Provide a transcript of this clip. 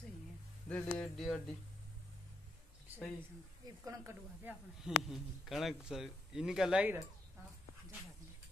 सही है। दे ले अड्डी अड्डी। सही। ये कणक कटवा दे अपने। कणक सही इनका लाई रहा। हाँ।